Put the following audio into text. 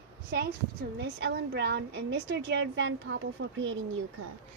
Thanks to Miss Ellen Brown and Mr. Jared Van Poppel for creating Yuka.